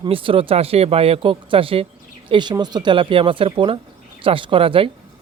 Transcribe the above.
মিশ্র চাষে বা একক চাষে এই সমস্ত তেলাপিয়া মাছের পোনা চাষ করা যায়।